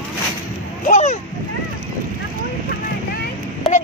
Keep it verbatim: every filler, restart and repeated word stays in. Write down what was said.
Ako yung panganay.